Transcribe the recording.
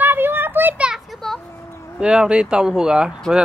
Bobby, you want to play basketball? Yeah, ahorita vamos a jugar.